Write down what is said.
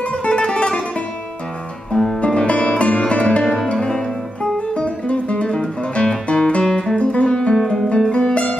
(no speech)